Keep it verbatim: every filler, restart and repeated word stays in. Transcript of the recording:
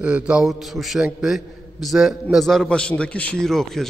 Davut Huşenk Bey bize mezarı başındaki şiiri okuyacak.